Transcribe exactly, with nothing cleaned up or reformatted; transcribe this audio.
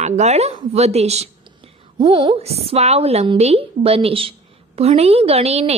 આગળ વધીશ. હું સ્વાવલંબી બનીશ. ભણી ગણીને.